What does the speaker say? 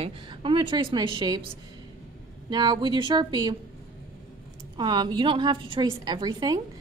I'm going to trace my shapes. Now with your Sharpie, you don't have to trace everything.